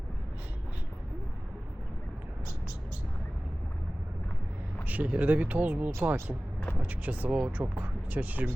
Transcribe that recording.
Şehirde bir toz bulutu hakim. Açıkçası o çok iç açıcı bir